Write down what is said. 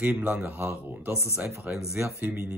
Lange Haare und das ist einfach ein sehr feminines